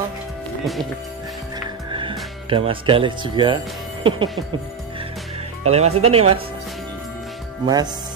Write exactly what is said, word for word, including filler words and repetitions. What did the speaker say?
Ada Mas Galih juga. Kali Mas itu nih, Mas. Mas.